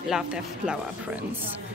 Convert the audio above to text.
Love their flower prints.